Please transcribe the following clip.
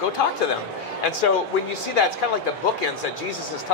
Go talk to them. And so when you see that, it's kind of like the bookends that Jesus is